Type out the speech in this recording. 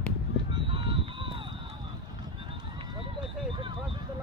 What did I say? If it crosses the